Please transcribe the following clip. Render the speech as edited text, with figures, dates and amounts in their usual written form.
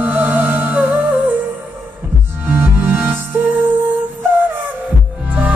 Still.